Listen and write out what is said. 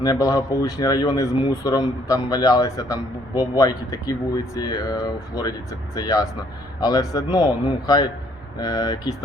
Неблагополучні райони з мусором там валялися, там бувають і такі вулиці у Флориді, це ясно. Але все одно, ну хай якісь.